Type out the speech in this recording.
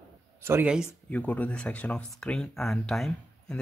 Sorry guys, you go to the section of screen and time. In